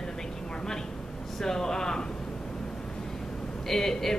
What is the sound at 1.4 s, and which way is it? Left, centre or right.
Speech, centre.